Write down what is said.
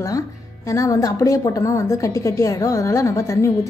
ஏன்னா வந்து அப்படியே போட்டோமா வந்து கட்டி கட்டி ஆகிடும். அதனால் நம்ம தண்ணி ஊற்றி.